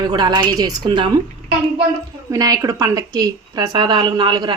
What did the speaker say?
అవి కూడా అలాగే చేసుకుందాము. వినాయకుడు పండక్కి ప్రసాదాలు 4.